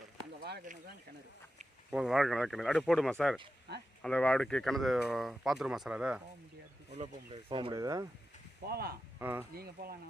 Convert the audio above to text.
அந்த வாழைக்கன்று தான் கிணறு. போதும், வாழை கிணறு கிணறு அப்படியே போடுமா சார்? அந்த வாழைக்கு கிணறு பார்த்துருமா சார்? அதை போக முடியாது. உள்ளே போக முடியாது. போக முடியாது. போகலாம். ஆ. நீங்கள் போகலாம்.